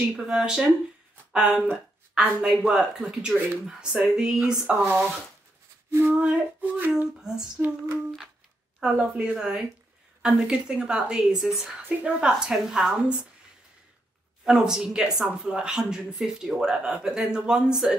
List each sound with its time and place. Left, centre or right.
0.0 s speech: centre
5.9 s female singing: right
6.1 s female singing: centre
7.2 s speech: centre
8.7 s speech: centre
14.4 s speech: centre